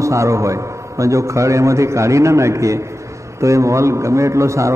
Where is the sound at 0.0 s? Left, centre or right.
Right.